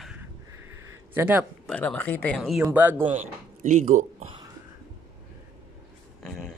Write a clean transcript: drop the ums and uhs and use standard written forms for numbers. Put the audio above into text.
Stand up para makita yung iyong bagong ligo.